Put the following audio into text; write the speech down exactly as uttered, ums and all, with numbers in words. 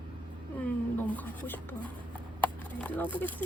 음, 너무 갖고 싶어요. 네, 뜯어보겠습니다.